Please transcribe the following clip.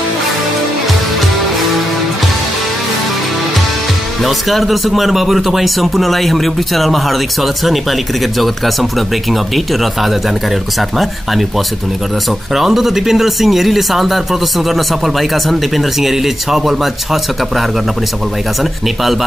नमस्कार दर्शक महानुभावहरू, तपाई सम्पूर्णलाई हाम्रो युट्युब च्यानलमा हार्दिक स्वागत छ। नेपाली क्रिकेट जगतका सम्पूर्ण ब्रेकिङ अपडेट र ताजा जानकारीहरूको साथमा हामी उपस्थित हुने गर्दछौँ। र अन्तत दिपेन्द्र सिंह एरीले शानदार प्रदर्शन गर्न सफल भएका छन्। दिपेन्द्र सिंह एरीले 6 बलमा 6 छक्का प्रहार गर्न पनि सफल भएका छन्। नेपालबाट।